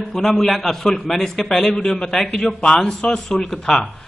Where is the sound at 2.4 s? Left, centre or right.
Centre.